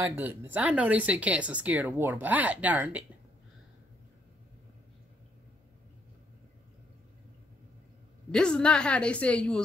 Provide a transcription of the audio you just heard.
My goodness. I know they say cats are scared of water, but hot darned it. This is not how they said you was